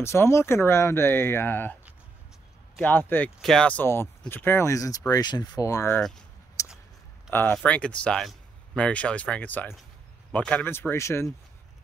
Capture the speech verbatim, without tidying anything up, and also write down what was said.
So I'm walking around a uh, Gothic castle, which apparently is inspiration for uh, Frankenstein, Mary Shelley's Frankenstein. What kind of inspiration?